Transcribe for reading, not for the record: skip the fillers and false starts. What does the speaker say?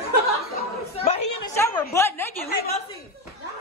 But he in the shower butt naked. Okay, go see.